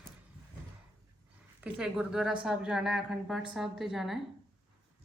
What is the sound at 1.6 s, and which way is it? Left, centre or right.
A woman's voice, centre.